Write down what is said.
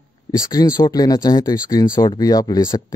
Screenshot लेना चाहें तो स्क्रीनशॉट भी आप ले सकते।